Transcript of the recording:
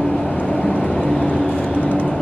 (no speech)